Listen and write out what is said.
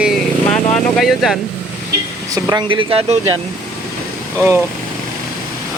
Maano-ano kayo dyan. Sobrang delikado dyan. Oh.